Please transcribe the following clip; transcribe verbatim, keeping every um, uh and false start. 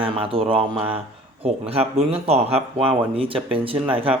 มาตัวรองมา หก นะครับลุ้นกันต่อครับว่าวันนี้จะเป็นเช่นไรครับ